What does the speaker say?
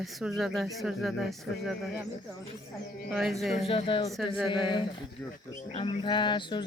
সূর্যোদয়, সূর্যোদয়, সূর্যোদয়, ওই যে সূর্যোদয়। সূর্যোদয়। আমরা।